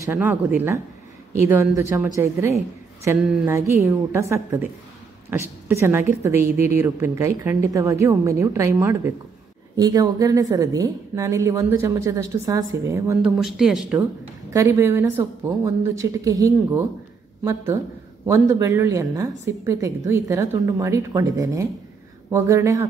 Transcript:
ಆಗೋದಿಲ್ಲ. ಇದೊಂದು ಚಮಚ ಇದ್ದರೆ ಚೆನ್ನಾಗಿ ಊಟ ಸಾಕ್ತದೆ, ಅಷ್ಟು ಚೆನ್ನಾಗಿರ್ತದೆ ಈ ದಿಢೀರ್ ಉಪ್ಪಿನಕಾಯಿ. ಖಂಡಿತವಾಗಿ ಒಮ್ಮೆ ನೀವು ಟ್ರೈ ಮಾಡಬೇಕು. ಈಗ ಒಗ್ಗರಣೆ ಸರದಿ. ನಾನಿಲ್ಲಿ ಒಂದು ಚಮಚದಷ್ಟು ಸಾಸಿವೆ, ಒಂದು ಮುಷ್ಟಿಯಷ್ಟು ಕರಿಬೇವಿನ ಸೊಪ್ಪು, ಒಂದು ಚಿಟಿಕೆ ಹಿಂಗು ಮತ್ತು ಒಂದು ಬೆಳ್ಳುಳ್ಳಿಯನ್ನು ಸಿಪ್ಪೆ ತೆಗೆದು ಈ ಥರ ತುಂಡು ಮಾಡಿ ಇಟ್ಕೊಂಡಿದ್ದೇನೆ. ಒಗ್ಗರಣೆ.